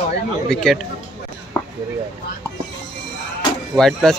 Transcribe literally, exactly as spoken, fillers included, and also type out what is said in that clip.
Wicket white plus.